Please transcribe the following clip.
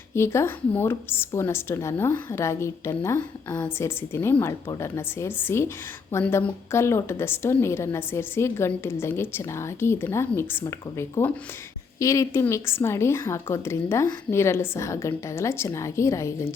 ಈಗ 3 ಸ್ಪೂನಷ್ಟು ನಾನು ರಾಗಿ ಹಿಟ್ಟನ್ನು ಸೇರಿಸಿದ್ದೀನಿ. ಮಾಲ್ಟ್ ಪೌಡರ್ನ ಸೇರಿಸಿ ಒಂದು ಮುಕ್ಕಾಲು ಲೋಟದಷ್ಟು ನೀರನ್ನು ಸೇರಿಸಿ ಗಂಟಿಲ್ದಂಗೆ ಚೆನ್ನಾಗಿ ಇದನ್ನು ಮಿಕ್ಸ್ ಮಾಡ್ಕೋಬೇಕು. ಈ ರೀತಿ ಮಿಕ್ಸ್ ಮಾಡಿ ಹಾಕೋದ್ರಿಂದ ನೀರಲ್ಲೂ ಸಹ ಗಂಟಾಗಲ್ಲ, ಚೆನ್ನಾಗಿ ರಾಗಿ ಗಂಜಿ.